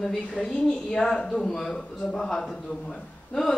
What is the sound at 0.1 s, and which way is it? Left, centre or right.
Speech, centre.